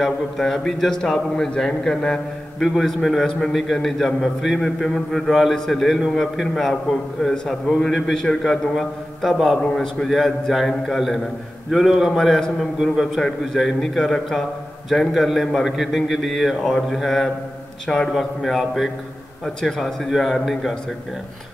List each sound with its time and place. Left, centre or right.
0.0 s a man's voice: centre
2.6 s a man's voice: centre
9.6 s a man's voice: centre
10.0 s a man's voice: centre
13.2 s a man's voice: centre
18.1 s a man's voice: centre